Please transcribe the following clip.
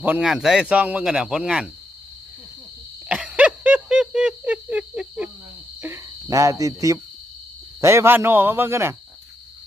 ผลงานใส่ซองมึงกันนะผลงาน นาติทิพย์ ใส่ผ้าโนมาเบิ่งกันนะ